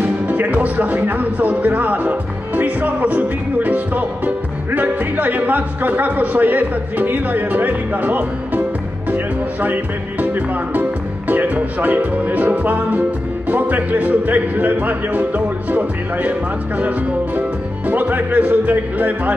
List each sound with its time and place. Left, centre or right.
0.0 s speech: right